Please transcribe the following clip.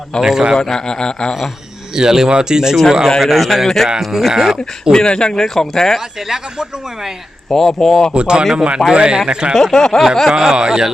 เอาไปก่อนอ่ะ อย่าลืมเอาทิชชู่เอากระดาษอะไรต่างๆอุด นี่นะช่างเล็กของแท้ เสร็จแล้วก็มุดลงใหม่ๆ พอพอ อุดท่อน้ำมันด้วยนะครับ แล้วก็อย่า